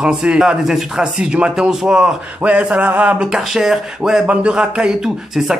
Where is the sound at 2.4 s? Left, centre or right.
Right.